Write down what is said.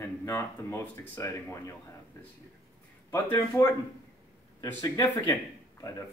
And not the most exciting one you'll have this year. But they're important. They're significant by the